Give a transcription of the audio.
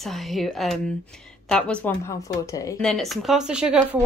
So that was £1.40. And then some caster sugar for